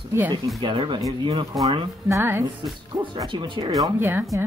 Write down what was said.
sticking together, but here's a unicorn. Nice. It's this cool stretchy material. Yeah.